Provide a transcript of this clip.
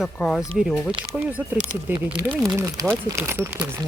Така з вірьовочкою за 39 гривень, мінус 20% знижки.